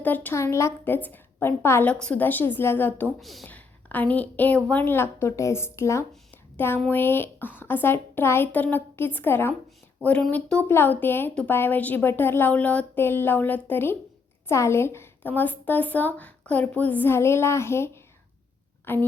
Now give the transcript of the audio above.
तर छान लागतेच, पण पालकसुद्धा शिजला जातो आणि A1 लागतो टेस्टला. त्यामुळे असा ट्राय तर नक्कीच करा. वरून मी तूप लावते आहे, तुपाऐवजी बटर लावलं, तेल लावलं तरी चालेल. तर मस्त असं खरपूस झालेलं आहे. आणि.